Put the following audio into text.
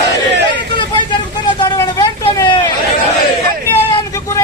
దళితులపై జరుగుతున్న దాడులను వెంటనే, అన్యాయానికి గురై.